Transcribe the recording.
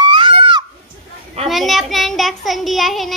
मैंने अपना इंडक्शन दिया है।